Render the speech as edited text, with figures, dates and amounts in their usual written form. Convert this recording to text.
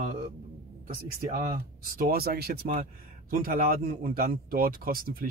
Das XDA Store, sage ich jetzt mal, runterladen und dann dort kostenpflichtig.